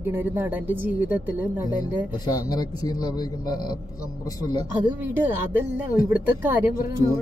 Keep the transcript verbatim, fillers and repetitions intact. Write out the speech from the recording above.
ഒരു നടന്റെ ജീവിതത്തില് നടന്റെ പക്ഷെ അങ്ങനെയൊക്കെ സീനിൽ അഭിനയിക്കേണ്ട ആ, പ്രശ്നമില്ല. അത് വിട്, അതല്ല ഇവിടുത്തെ കാര്യം പറഞ്ഞ.